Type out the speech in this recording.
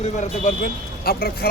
বেড়াতে পারবেন। আপনার।